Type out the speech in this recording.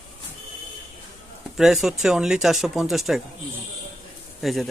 Price হচ্ছে only 450 টাকা। এই যে।